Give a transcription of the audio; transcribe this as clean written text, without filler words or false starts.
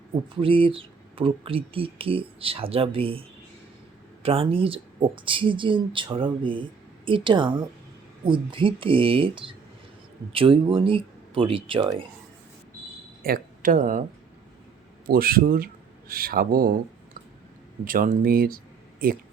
উপরের প্রকৃতিকে সাজাবে, প্রাণীর অক্সিজেন ছড়াবে, এটা উদ্ভিদের জৈবনিক পরিচয়। একটা পশুর শাবক জন্মের।